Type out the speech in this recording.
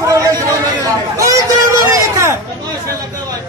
कोई ग्राउंड नहीं इत्थै।